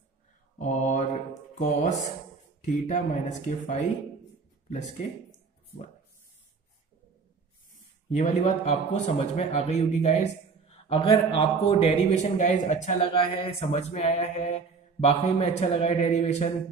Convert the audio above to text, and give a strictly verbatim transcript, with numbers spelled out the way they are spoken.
और cos theta minus के phi plus के वन। ये वाली बात आपको समझ में आ गई होगी गाइज। अगर आपको डेरिवेशन गाइज अच्छा लगा है, समझ में आया है, वाकई में अच्छा लगा है डेरिवेशन।